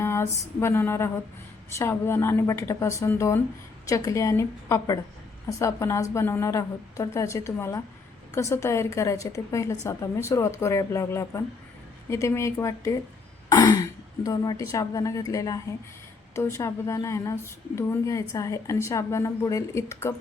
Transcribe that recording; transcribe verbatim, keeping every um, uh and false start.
आज बनवणार आहोत साबुदाणा आणि बटाट्यापासून दोन चकली आणि पापड असं आपण आज बनवणार आहोत. तर त्याचे तुम्हाला कसं तयारी करायचे ते पहिलंच आता मी सुरुवात करूया ब्लॉगला आपण. इथे मी एक वाटी दोन वाटी साबुदाणा घेतलेला आहे. तो साबुदाणा आहे ना धुवून घ्यायचा आहे आणि साबुदाणा बुडेल इतकं.